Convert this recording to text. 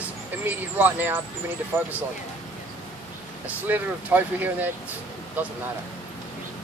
Immediate right now that we need to focus on. A slither of tofu here and there doesn't matter.